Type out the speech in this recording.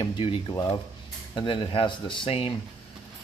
Duty glove, and then it has the same